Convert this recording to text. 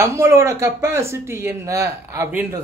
நம்மளோட கெப்பாசிட்டி என்ன அப்படின்றத.